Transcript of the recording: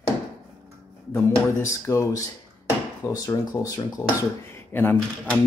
The more this goes closer and closer and closer, and I'm